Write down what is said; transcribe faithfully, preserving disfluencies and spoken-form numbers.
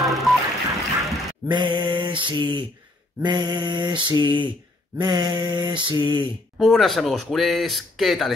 Messi, Messi, Messi. Muy buenas, amigos culés, ¿qué tal?